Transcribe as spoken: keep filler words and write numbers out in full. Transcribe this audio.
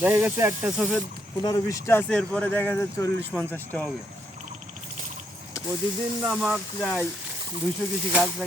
দেখা গেছে একটা সফেদ পনেরো বিশটা আছে, এরপরে দেখা যাচ্ছে চল্লিশ পঞ্চাশটা হবে। প্রতিদিন আমার প্রায় দুশো কিছু গাছ।